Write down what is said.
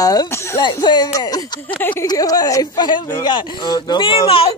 Like, put it in. What I finally got. No, Be my